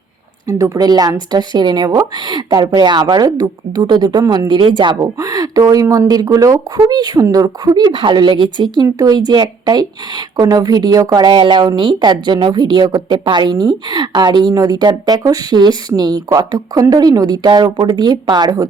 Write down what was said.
দুপুরের লাঞ্চটা সেরে নেব, তারপরে আবারও দুটো দুটো মন্দিরে যাব। তো ওই মন্দিরগুলো খুবই সুন্দর, খুবই ভালো লেগেছে, কিন্তু ওই যে একটাই কোনো ভিডিও করা অ্যালাউ নেই, তার জন্য ভিডিও করতে পারিনি। আর এই নদীটার দেখো শেষ নেই, কতক্ষণ ধরে নদীটার ওপর দিয়ে পার হচ্ছে।